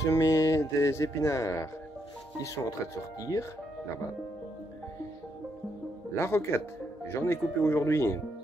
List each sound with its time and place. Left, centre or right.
0.0 s speech: left
3.2 s speech: left
6.1 s speech: left